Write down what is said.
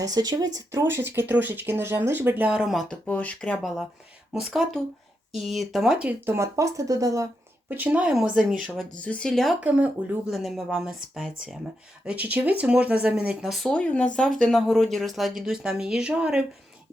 Сочевицю трошечки-трошечки ножем, лиш би для аромату, пошкрябала мускату і томат пасти додала. Починаємо замішувати з усілякими улюбленими вами спеціями. Чечевицю можна замінити на сою, у нас завжди на городі росла, дідусь нам її жарив.